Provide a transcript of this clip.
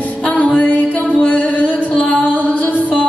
And wake up where the clouds are far.